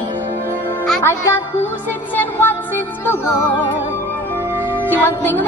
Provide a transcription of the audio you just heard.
I've got who's its and what's its galore. You one thing.